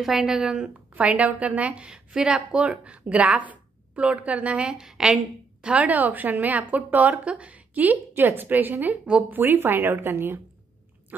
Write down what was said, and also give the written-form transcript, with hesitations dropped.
Find out करना है, फिर आपको ग्राफ प्लॉट करना है and third option में आपको टॉर्क की जो एक्सप्रेशन है वो पूरी फाइंड आउट करनी है।